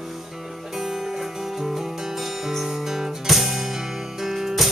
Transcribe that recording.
(no speech)